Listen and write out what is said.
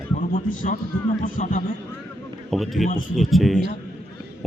পরবর্তী শট 2 নম্বর শট হবে। অপরদিকে প্রস্তুত হচ্ছে।